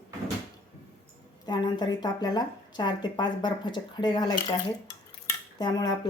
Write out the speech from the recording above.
त्यानंतर इथं आपल्याला 4 ते 5 बर्फाचे खडे घालायचे आहेत, त्यामुळे आपलं.